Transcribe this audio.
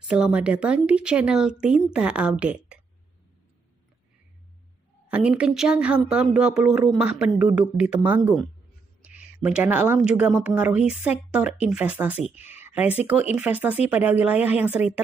Selamat datang di channel Tinta Update. Angin kencang hantam 20 rumah penduduk di Temanggung. Bencana alam juga mempengaruhi sektor investasi. Resiko investasi pada wilayah yang sering.